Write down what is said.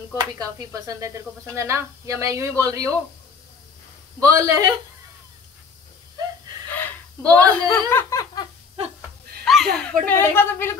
उनको भी काफी पसंद है। तेरे को पसंद है ना, या मैं यूं ही बोल रही हूँ? बोल बोल। मेरे को तो बिल्कुल।